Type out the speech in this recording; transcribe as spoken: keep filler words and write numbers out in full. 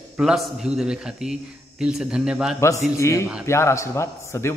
Plus view देवे खातिर दिल से धन्यवाद, बस दिल से आभार। प्यार आशीर्वाद सदैव।